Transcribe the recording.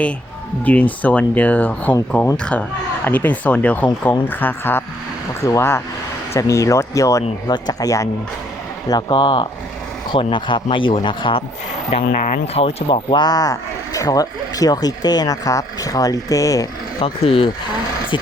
D'une zone de rencontre อันนี้เป็น zone de rencontre ครับ ก็คือว่าจะมีรถยนต์ รถจักรยาน แล้วก็ คนนะครับมาอยู่นะครับ ดังนั้นเขาจะบอกว่า priorité นะครับ priorité ก็คือ